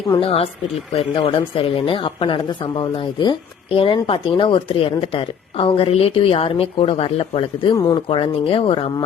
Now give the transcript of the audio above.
முன்னே ஹாஸ்பிட்டலுக்கு போயிருந்தேன் உடம்பு சரியில்லைன்னு. அப்ப நடந்த சம்பவம் தான் இது. என்னன்னு பாத்தீங்கன்னா ஒருத்தர் இறந்துட்டாரு. அவங்க ரிலேட்டிவ் யாருமே கூட வரல போலக்குது. 3 குழந்தைங்க, ஒரு அம்மா.